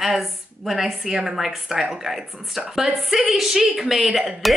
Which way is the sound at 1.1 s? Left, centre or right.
Centre.